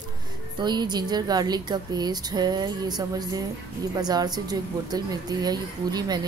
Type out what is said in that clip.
तो ये ginger garlic का पेस्ट है, ये समझ लें ये बाज़ार से जो एक बोतल मिलती है ये पूरी मैंने।